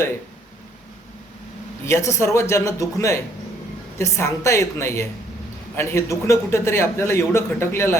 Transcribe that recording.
याचं सर्वात ज्यांना दुखणं आहे ते सांगता येत नाही आहे आणि हे दुखणं कुठेतरी आपल्याला एवढं खटकलेलं.